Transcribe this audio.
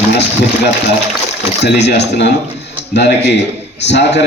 మనస్ఫూర్తిగా తెలియజేస్తున్నాను. దానికి సహకరి.